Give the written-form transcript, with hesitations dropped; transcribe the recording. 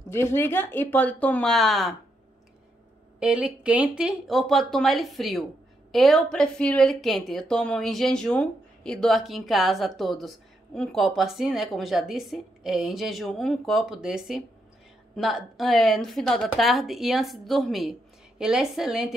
Desliga e pode tomar ele quente ou pode tomar ele frio. Eu prefiro ele quente. Eu tomo em jejum e dou aqui em casa a todos um copo assim, né? Como já disse, em jejum um copo desse no final da tarde e antes de dormir. Ele é excelente.